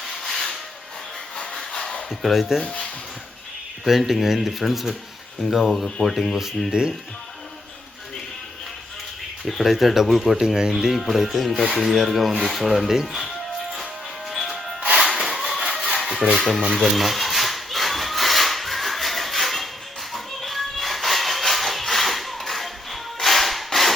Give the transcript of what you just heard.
ఇక్కడైతే పెయింటింగ్ అయింది ఫ్రెండ్స్, ఇంకా ఒక కోటింగ్ వస్తుంది. ఇక్కడైతే డబుల్ కోటింగ్ అయింది. ఇప్పుడైతే ఇంకా క్లియర్గా ఉంది చూడండి. ఇక్కడైతే మంజన్న.